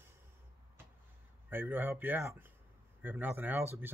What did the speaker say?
Maybe it'll help you out. If nothing else, it'll be